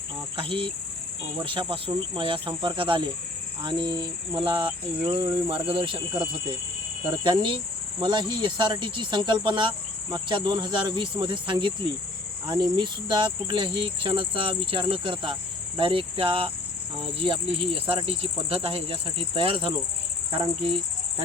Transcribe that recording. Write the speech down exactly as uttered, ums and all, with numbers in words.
काही वर्षापासून माझ्या संपर्कात आले आणि मला वेळोवेळी मार्गदर्शन करत होते. तर त्यांनी मला ही एस आर टीची संकल्पना मागच्या दोन हजार वीसमध्ये सांगितली आणि मी सुद्धा कुठल्याही क्षणाचा विचार न करता डायरेक्ट त्या अ, जी आपली ही एस आर टीची पद्धत आहे यासाठी तयार झालो, कारण की.